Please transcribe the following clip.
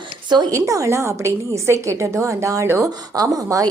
So இந்த ஆளா அப்படின்னு இசை கேட்டதும் அந்த ஆளும் ஆமாமா.